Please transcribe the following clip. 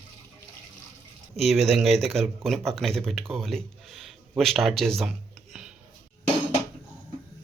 ఈ విధంగా అయితే కలుపుకొని పక్కన అయితే పెట్టుకోవాలి. ఇప్పుడు స్టార్ట్ చేద్దాం.